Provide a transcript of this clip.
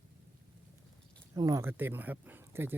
ข้างนอกก็เต็มครับก็จะ